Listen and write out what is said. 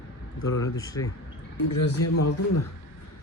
Drone'u düşüreyim. Biraz yem aldım da.